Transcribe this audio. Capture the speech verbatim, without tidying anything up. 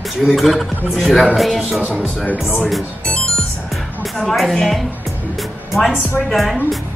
It's really good. You should have that sauce on the side. No worries. So, Martin, once we're done,